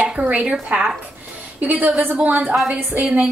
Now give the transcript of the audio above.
Decorator pack. You get the visible ones, obviously, and then